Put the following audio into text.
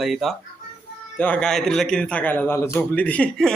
इथं. तेव्हा गायत्रीला किती थकायला झालं, झोपली ती.